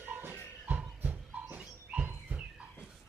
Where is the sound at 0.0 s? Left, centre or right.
Right.